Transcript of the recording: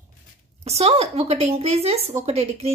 So ఒకటి increases, ఒకటి decreases.